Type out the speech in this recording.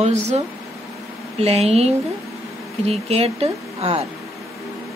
Playing cricket are.